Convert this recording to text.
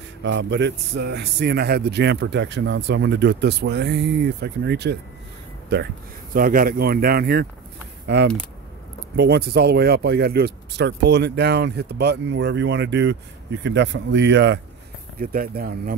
But it's seeing I had the jam protection on, so I'm going to do it this way if I can reach it. There. So I've got it going down here. But once it's all the way up, all you got to do is start pulling it down, hit the button, whatever you want to do. You can definitely get that down. And I'm